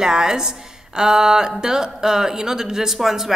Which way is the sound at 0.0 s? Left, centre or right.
Centre.